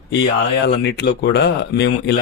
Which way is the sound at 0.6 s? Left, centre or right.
Left.